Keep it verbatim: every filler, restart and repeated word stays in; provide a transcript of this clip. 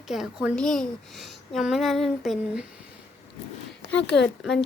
แก่คนที่ ยังไม่ได้เล่นเป็น ถ้าเกิดมัน